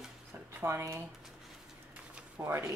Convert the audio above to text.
So 20, 40.